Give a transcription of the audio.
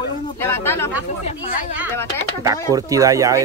Levántalo. Está curtida ya.